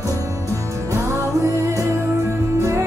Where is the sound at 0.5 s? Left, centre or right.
Right.